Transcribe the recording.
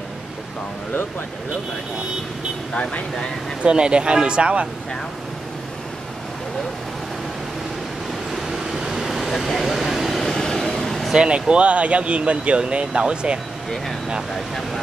Cũng còn lướt quá, chạy lướt rồi. Đời mấy đời? Xe này đời 216 anh. 16. Chạy lướt. Xe này của giáo viên bên trường đây đổi xe. Vậy ha. Dạ.